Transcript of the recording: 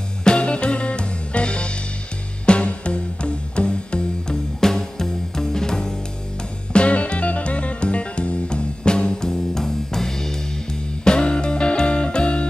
(no speech)